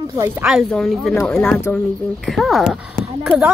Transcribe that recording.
Place I don't even know, and I don't even care. Cause